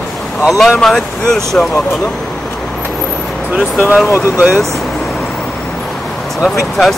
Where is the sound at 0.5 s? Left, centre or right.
Centre.